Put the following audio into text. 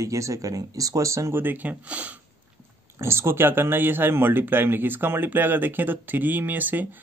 तरीके से करेंगे। इस क्वेश्चन को देखें, इसको क्या करना है, ये सारे मल्टीप्लाई में लिखिए। इसका मल्टीप्लाई अगर देखें तो 3 में से